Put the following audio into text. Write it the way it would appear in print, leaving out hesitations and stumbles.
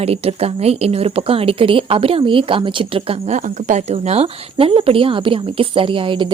ஆடிட்டு இருக்காங்க. இன்னொரு பக்கம் அடிக்கடி அபிராமியை காமிச்சிட்டு இருக்காங்க. அங்க பார்த்தோம்னா நல்லபடியா அபிராமிக்கு சரியாயிடுது.